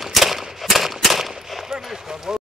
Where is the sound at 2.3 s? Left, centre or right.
Right.